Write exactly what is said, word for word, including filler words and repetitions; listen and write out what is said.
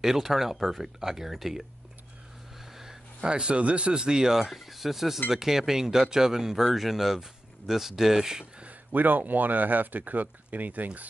It'll turn out perfect, I guarantee it. All right, so this is the, uh, since this is the camping Dutch oven version of this dish, we don't wanna have to cook anything.